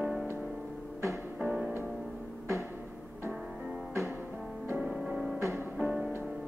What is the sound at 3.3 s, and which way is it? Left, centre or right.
Music, centre.